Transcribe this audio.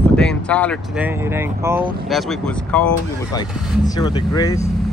Day in Tyler today. It ain't cold. Last week was cold. It was like 0 degrees.